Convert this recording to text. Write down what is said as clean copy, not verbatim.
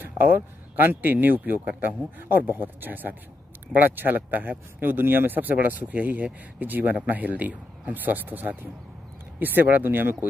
और कंटिन्यू उपयोग करता हूँ और बहुत अच्छा है साथियों, बड़ा अच्छा लगता है। क्योंकि दुनिया में सबसे बड़ा सुख यही है कि जीवन अपना हेल्दी हो, हम स्वस्थ हो साथियों, इससे बड़ा दुनिया में कोई।